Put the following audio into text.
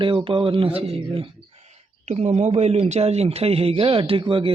એવો પાવર નથી આવ્યો. ટૂંકમાં મોબાઈલનું ચાર્જિંગ થઈ ગયા 2:30 વાગે.